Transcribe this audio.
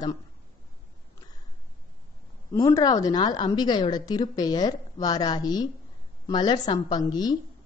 மூன்றாவது நாள் அம்பிகையோட திருப்பெயர் வாராகி, மலர் சம்பங்கி.